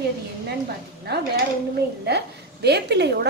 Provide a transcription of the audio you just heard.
என்னன்னு பார்த்தீங்கன்னா வேற ஒன்றுமே இல்லை, வேப்பிலையோட.